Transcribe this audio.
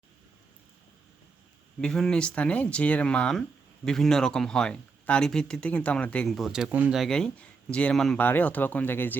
বিভিন্ন স্থানে জি এর মান বিভিন্ন রকম হয়, তারই ভিত্তিতে কিন্তু আমরা দেখব যে কোন জায়গায় জি এর মান বাড়ে অথবা কোন জায়গায় জি।